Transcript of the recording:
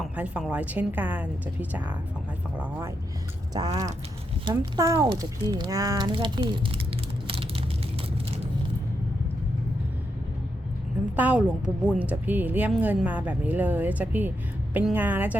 2,200 เช่นกันจ้ะพี่จ๋า2,200จ้า น้ำเต้าจ้ะพี่งานนะจ๊ะพี่ น้ำเต้าหลวงปู่บุญจ้ะพี่เลี่ยมเงินมาแบบนี้เลยจ้ะพี่เป็นงานนะจ๊ะ